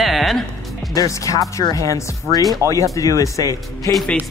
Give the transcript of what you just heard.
Then there's capture hands-free. All you have to do is say, hey,